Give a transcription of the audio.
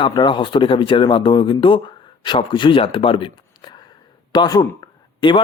আপনারা হস্তরেখা বিচারের মাধ্যমেও কিন্তু সব কিছুই জানতে পারবেন। তো আসুন এবার।